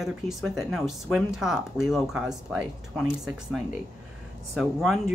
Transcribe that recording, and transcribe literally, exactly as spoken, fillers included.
Other piece with it? No, swim top, Lilo Cosplay, twenty-six ninety. So run, do